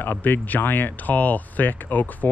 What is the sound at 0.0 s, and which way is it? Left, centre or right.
Speech, left.